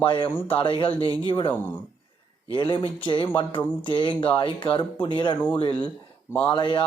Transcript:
பயம் தடைகள் நீங்கிவிடும். எலுமிச்சை மற்றும் தேங்காய் கருப்பு நிற நூலில் மாலையாக.